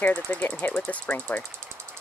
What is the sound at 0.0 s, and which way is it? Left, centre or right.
Speech, left.